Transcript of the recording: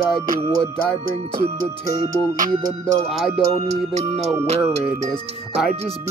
I do, what I bring to the table, even though I don't even know where it is. I just be.